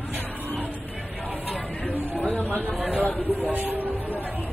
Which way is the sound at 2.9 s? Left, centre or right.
Left.